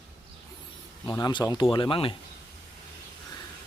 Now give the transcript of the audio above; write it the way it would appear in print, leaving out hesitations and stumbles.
หม้อน้ำสองตัวเลยมั้งนี่